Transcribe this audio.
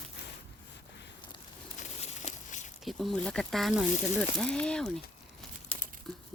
เก็บเอามือละกะตาหน่อยนี่ก็เลิศแล้วนี่